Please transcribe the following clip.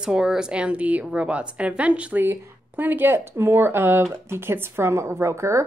And the robots. And eventually, plan to get more of the kits from Rokur.